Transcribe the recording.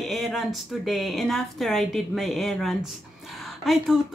Errands today, and after I did my errands, I thought,